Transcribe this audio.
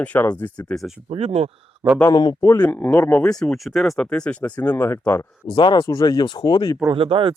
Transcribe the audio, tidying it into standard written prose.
Ще раз 200 тисяч. Відповідно, на даному полі норма висіву 400 тисяч насінин на гектар. Зараз вже є всходи і проглядають.